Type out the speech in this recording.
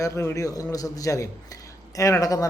വേറൊരു വീഡിയോ നിങ്ങൾ ശ്രദ്ധിച്ചറിയാം. ഞാനടക്കം.